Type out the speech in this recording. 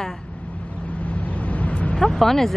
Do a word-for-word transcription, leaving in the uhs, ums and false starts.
How fun is